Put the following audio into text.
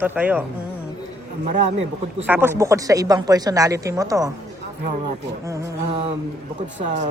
Tayo. Marami, bukod po sa Tapos bukod sa ibang personality mo to. Oo nga po. Bukod sa